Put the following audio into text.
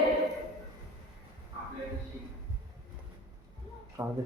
राहू दे.